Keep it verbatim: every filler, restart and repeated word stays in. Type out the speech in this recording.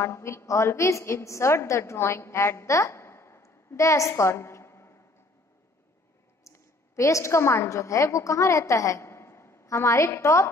Will always insert the drawing at the dash corner. Paste command जो है वो कहाँ रहता है? हमारे टॉप।